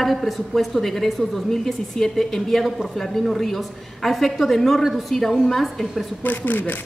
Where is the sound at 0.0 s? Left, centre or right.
Centre.